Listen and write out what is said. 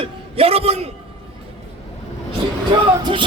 여러분 지켜주시.